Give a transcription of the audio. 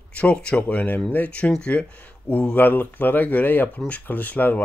Çok çok önemli. Çünkü uygarlıklara göre yapılmış kılıçlar var.